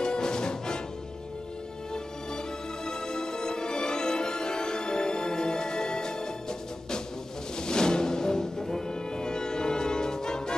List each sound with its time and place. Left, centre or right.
0.0 s music: left
2.9 s music: left
7.5 s music: left